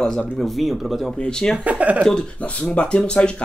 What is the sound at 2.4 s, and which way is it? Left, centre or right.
Speech, left.